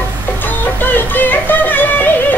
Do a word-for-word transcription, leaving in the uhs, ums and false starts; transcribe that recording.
కోటులు కీర్తనలై.